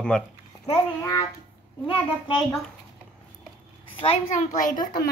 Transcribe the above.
Ahmad. Dan ini ada Play-Doh. Slime sama Play-Doh.